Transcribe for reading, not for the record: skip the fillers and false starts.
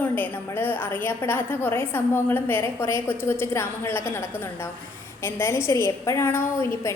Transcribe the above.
കൊണ്ടേ നമ്മൾ അറിയപ്പെടാത്ത കുറേ സംഭവങ്ങളും വേറെ കുറേ കൊച്ചു കൊച്ചു ഗ്രാമങ്ങളിലൊക്കെ നടക്കുന്നുണ്ടാവും. എന്തായാലും ശരി, എപ്പോഴാണോ ഇനി.